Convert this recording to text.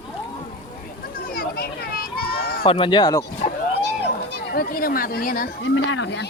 คนมันเยอะลูก เมื่อกี้เรามาตรงนี้นะ เล่นไม่ได้หรอกเนี่ย